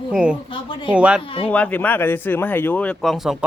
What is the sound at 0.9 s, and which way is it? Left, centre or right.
Speech, centre.